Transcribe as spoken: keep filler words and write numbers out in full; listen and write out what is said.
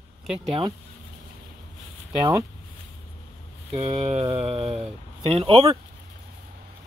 Okay, down. Down. Good. Finn, over.